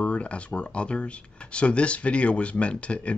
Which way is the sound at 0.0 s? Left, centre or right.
Left.